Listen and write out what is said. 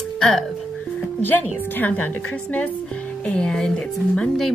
Of Jenny's Countdown to Christmas, and it's Monday.